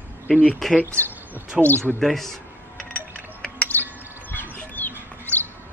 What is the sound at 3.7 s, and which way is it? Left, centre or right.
Music, left.